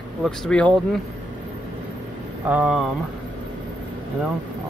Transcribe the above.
Looks to be holding. You know,